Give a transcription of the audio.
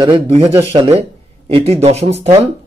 2000 সালে এটি দশম স্থান।